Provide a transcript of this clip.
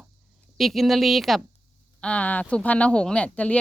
ปีกกินรีกับ สุพรรณหงษ์เนี่ยจะเรียก